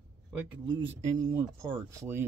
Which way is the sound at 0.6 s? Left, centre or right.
Right.